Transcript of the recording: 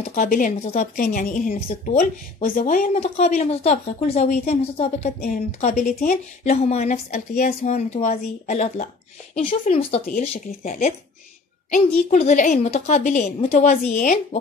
متقابلين متطابقين يعني إلهن نفس الطول، والزوايا المتقابلة متطابقة، كل زاويتين متقابلتين لهما نفس القياس، هون متوازي الأضلاع. نشوف المستطيل الشكل الثالث، عندي كل ضلعين متقابلين متوازيين.